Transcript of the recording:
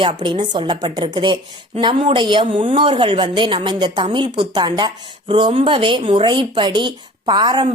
அப்படின்னு சொல்லப்பட்டிருக்குது. நம்முடைய முன்னோர்கள் நம்ம இந்த தமிழ் புத்தாண்டை ரொம்பவே முறைப்படி.